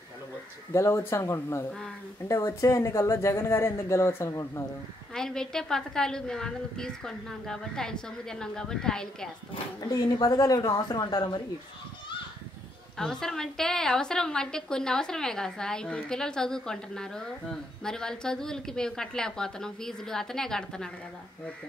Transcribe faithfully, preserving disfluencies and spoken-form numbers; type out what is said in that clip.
గెలవచ్చు అనుకుంటున్నారు. అంటే వచ్చే ఎన్నికల్లో జగన్ గారే ఎందుకు గెలవచ్చు అనుకుంటున్నారు? ఆయన పెట్టే పథకాలు మేము అందరం తీసుకుంటున్నాం కాబట్టి, ఆయన సొమ్ము తిన్నాం కాబట్టి ఆయనకే వేస్తాం. అంటే ఇన్ని పథకాలు ఇవ్వడం అవసరం అంటారా మరి? అవసరం అంటే అవసరం అంటే కొన్ని అవసరమే కదా సార్. ఇప్పుడు పిల్లలు చదువుకుంటున్నారు, మరి వాళ్ళ చదువులకి మేము కట్టలేకపోతున్నాం ఫీజులు, అతనే కడుతున్నాడు కదా. ఓకే.